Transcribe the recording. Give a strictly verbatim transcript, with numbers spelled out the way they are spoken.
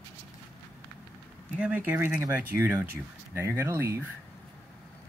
You gotta make everything about you, don't you? Now you're gonna leave.